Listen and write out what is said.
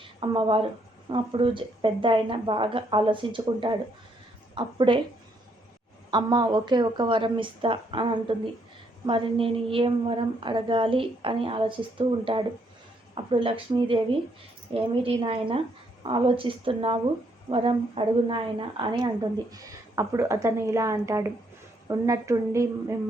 అమ్మవారు. అప్పుడు పెద్ద ఆయన బాగా ఆలోచించుకుంటాడు. అప్పుడే అమ్మ ఒకే ఒక వరం ఇస్తా అని అంటుంది. మరి నేను ఏం వరం అడగాలి అని ఆలోచిస్తూ ఉంటాడు. అప్పుడు లక్ష్మీదేవి, ఏమిటి నాయన ఆలోచిస్తున్నావు, వరం అడుగు నాయన అని అంటుంది. అప్పుడు అతను ఇలా అంటాడు, ఉన్నట్టుండి.